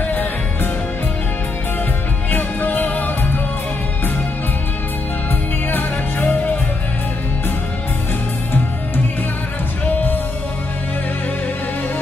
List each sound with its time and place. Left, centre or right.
2.3 s music: left
5.7 s music: left
9.8 s music: left